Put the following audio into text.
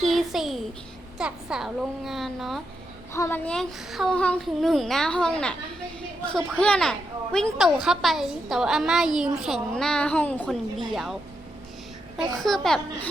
4จากสาวโรงงานเนาะพอมันแย่งเข้าห้องถึงหนึ่งหน้าห้องน่ะ คือเพื่อนอะวิ่งตู่เข้าไป แต่ว่าอาม่ายืนแข็งหน้าห้องคนเดียว แล้วคือแบบ